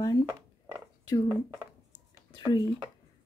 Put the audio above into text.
1, 2, 3.